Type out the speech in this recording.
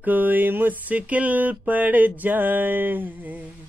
कोई मुश्किल पड़ जाए।